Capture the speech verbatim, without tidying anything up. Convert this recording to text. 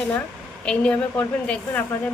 না। এই নিয়মে করবেন, দেখবেন আপনাদের।